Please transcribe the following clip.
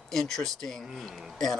Interesting, and